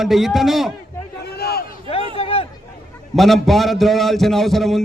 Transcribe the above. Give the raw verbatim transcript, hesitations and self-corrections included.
ఇతను మనం పారద్రోలాల్సిన అవసరం ఉంది.